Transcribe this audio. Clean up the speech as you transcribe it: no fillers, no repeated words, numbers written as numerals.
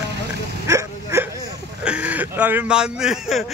अभी माननी।